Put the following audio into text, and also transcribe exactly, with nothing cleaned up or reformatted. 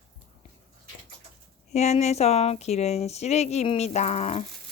해안에서 기른 시래기입니다.